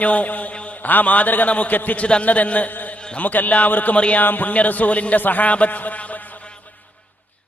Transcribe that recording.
ആ മാതൃക നമുക്ക് എത്തിച്ചു തന്നതെന്ന് നമുക്കെല്ലാവർക്കും അറിയാം. പുണ്യ റസൂലിന്റെ സഹാബത്ത്.